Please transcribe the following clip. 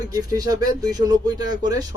Gift হিসাবে 290 টাকা করে।